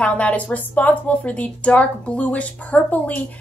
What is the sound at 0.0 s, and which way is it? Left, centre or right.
A woman's voice, left.